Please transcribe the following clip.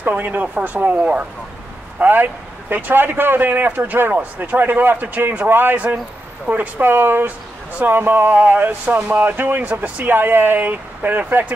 Going into the First World War. All right? They tried to go then after journalists. They tried to go after James Risen, who had exposed some doings of the CIA that had affected